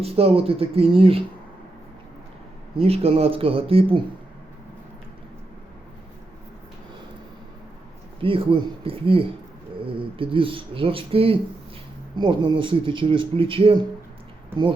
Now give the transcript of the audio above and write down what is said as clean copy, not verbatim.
Представити такий ніж, ніж канадського типу. Піхві підвіс жорсткий, можна носити через плече.